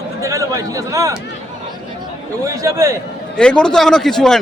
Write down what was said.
দেখালো ভাই, ঠিক আছে না? তো ওই হিসাবে এই গরু তো এখনো কিছু হয়।